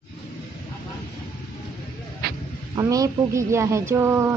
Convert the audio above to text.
અમે પૂગી ગયા હે જો.